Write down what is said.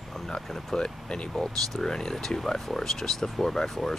I'm not going to put any bolts through any of the 2x4s, just the 4x4s.